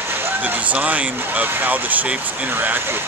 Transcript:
The design of how the shapes interact with